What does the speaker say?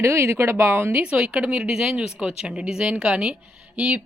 ఇది కూడా బాగుంది. సో ఇక్కడ మీరు డిజైన్ చూసుకోవచ్చండి. డిజైన్ కానీ ఈ.